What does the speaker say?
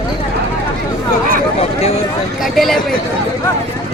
కట్టెలే.